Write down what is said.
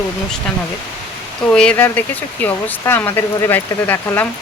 অনুষ্ঠান হবে। তো ওয়েদার দেখেছো কি অবস্থা, আমাদের ঘরে বাইরটাতে দেখালাম।